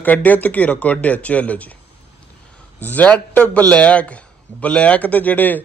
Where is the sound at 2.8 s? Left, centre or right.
Left.